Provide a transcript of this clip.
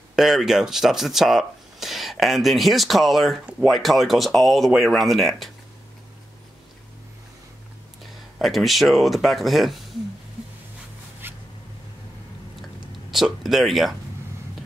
There we go. Stops at the top. And then his collar, white collar, goes all the way around the neck. All right, can we show the back of the head? So there you go.